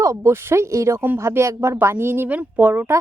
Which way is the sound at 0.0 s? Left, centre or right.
Centre.